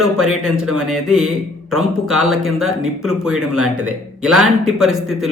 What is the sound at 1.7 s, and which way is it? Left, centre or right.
Speech, centre.